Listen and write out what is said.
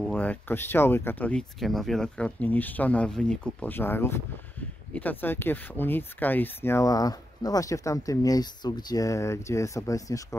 Kościoły katolickie, no wielokrotnie niszczona w wyniku pożarów. I ta cerkiew unicka istniała no właśnie w tamtym miejscu, gdzie jest obecnie